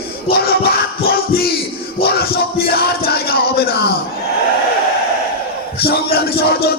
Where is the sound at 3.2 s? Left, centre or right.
Left.